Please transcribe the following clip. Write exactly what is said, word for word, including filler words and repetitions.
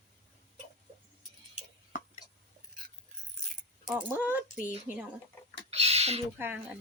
ออกเมื่อปีพี่น้อง มันอยู่ข้างอัน